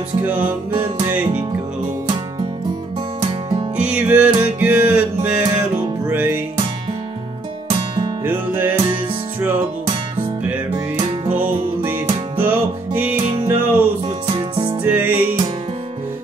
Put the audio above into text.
Come and they go. Even a good man will break. He'll let his troubles bury him whole, even though he knows what's at stake.